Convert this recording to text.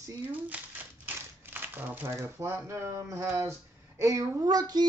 See you. Final pack of the Platinum has a rookie.